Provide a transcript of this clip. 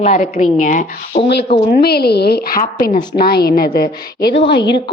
இருக்கிறீங்க. உங்களுக்கு உண்மையிலேயே ஹாப்பினஸ்னா என்னது, எதுவாக இருக்கும்?